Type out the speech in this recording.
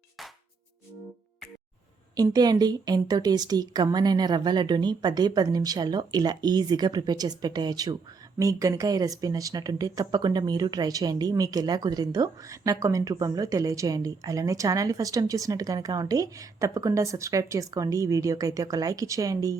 ఇంతే అండి, ఎంతో టేస్టీ కమ్మనైన రవ్వ లడ్డూని 10 నిమిషాల్లో ఇలా ఈజీగా ప్రిపేర్ చేసి పెట్టేయచ్చు. మీకు కనుక ఈ రెసిపీ నచ్చినట్టుంటే తప్పకుండా మీరు ట్రై చేయండి. మీకు ఎలా కుదిరిందో నాకు కామెంట్ రూపంలో తెలియజేయండి. అలానే ఛానల్ని ఫస్ట్ టైం చూసినట్టు కనుక ఉంటే తప్పకుండా సబ్స్క్రైబ్ చేసుకోండి. ఈ వీడియోకి అయితే ఒక లైక్ ఇచ్చేయండి.